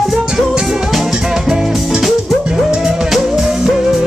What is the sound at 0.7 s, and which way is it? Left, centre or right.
Music, centre.